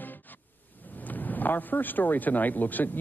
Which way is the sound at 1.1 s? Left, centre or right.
Left.